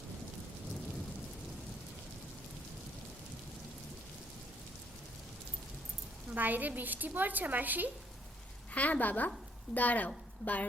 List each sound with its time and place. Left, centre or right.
6.3 s a woman's voice: right
8.7 s a woman's voice: left